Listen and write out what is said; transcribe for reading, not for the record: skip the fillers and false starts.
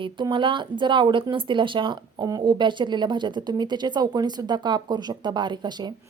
तुम्हाला जर आवडत नसतील अशा उभ्या चिरलेल्या भाज्या तर तुम्ही त्याचे चौकोनीसुद्धा काप करू शकता बारीक असे.